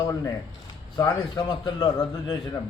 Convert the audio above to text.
స్థానిక సంస్థల్లో రద్దు చేసిన.